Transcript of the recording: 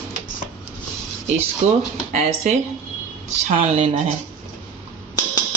इसको ऐसे छान लेना है।